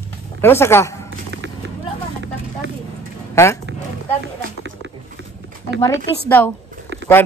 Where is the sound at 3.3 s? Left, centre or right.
Centre.